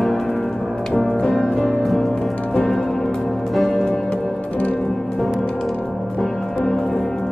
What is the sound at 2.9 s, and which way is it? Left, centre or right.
Music, centre.